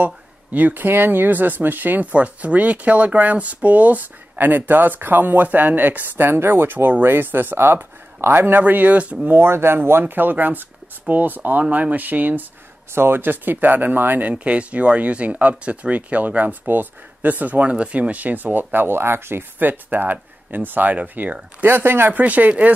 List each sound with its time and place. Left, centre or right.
0.0 s speech: right
9.3 s speech: right
12.9 s speech: right
14.3 s speech: right
19.7 s speech: right
21.6 s speech: right
22.1 s speech: right